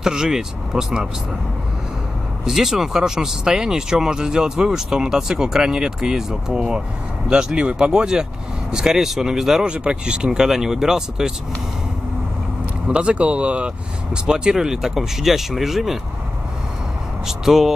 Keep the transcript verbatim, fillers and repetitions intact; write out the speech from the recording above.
Ржаветь просто-напросто. Здесь он в хорошем состоянии, из чего можно сделать вывод, что мотоцикл крайне редко ездил по дождливой погоде и, скорее всего, на бездорожье практически никогда не выбирался. То есть мотоцикл эксплуатировали в таком щадящем режиме, что